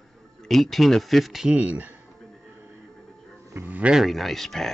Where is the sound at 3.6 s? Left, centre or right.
Right.